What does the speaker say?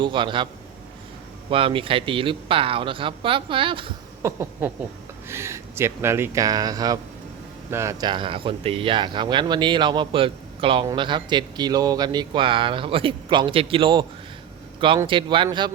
ดูก่อนครับ ว่ามีใครตีหรือเปล่านะครับปั๊บปั๊บ7 นาฬิกาครับ น่าจะหาคนตียากครับ งั้นวันนี้เรามาเปิดกล่องนะครับ7กิโลกันดีกว่านะครับเอ้ยกล่อง7กิโล กล่อง7วันครับ